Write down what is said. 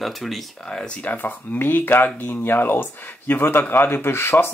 Natürlich, sieht einfach mega genial aus. Hier wird er gerade beschossen.